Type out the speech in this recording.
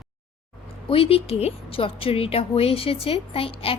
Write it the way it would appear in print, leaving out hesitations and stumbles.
ওইদিকে চচ্চড়িটা হয়ে এসেছে, তাই এক